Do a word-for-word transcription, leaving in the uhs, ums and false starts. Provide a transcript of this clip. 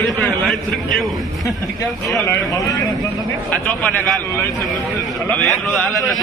Licence કેવું? આ ચોપન એક હાલ. હવે એટલું હાલે.